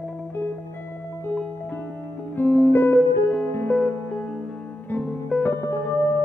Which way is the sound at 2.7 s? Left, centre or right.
Left.